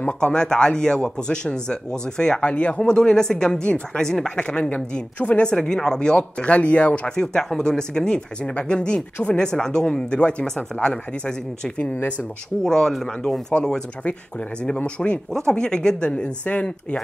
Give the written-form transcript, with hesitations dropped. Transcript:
مقامات عالية و positions وظيفية عالية، هم دول الناس الجامدين، فإحنا عايزين نبقى إحنا كمان جامدين. شوف الناس اللي راكبين عربيات غالية ومش عارف إيه وبتاع، هم دول الناس الجامدين، فعايزين نبقى جامدين. شوف الناس اللي عندهم دلوقتي مثلا في العالم الحديث، عايزين شايفين الناس المشهورة اللي عندهم followers مش عارف إيه، كلنا عايزين نبقى مشهورين. وده طبيعي جدا الإنسان.